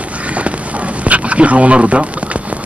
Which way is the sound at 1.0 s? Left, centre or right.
Right.